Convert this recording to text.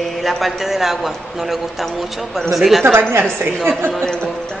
La parte del agua no le gusta mucho, pero sí ¿No le gusta bañarse? No, no le gusta.